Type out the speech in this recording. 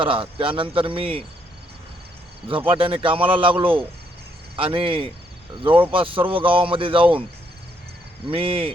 करा. त्यानंतर मी झपाट्याने कामाला लागलो आणि जवळपास सर्व गावामध्ये जाऊन मी.